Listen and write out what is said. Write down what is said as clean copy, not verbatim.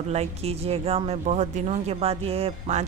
Like कीजिएगा। मैं बहुत दिनों के बाद ये 5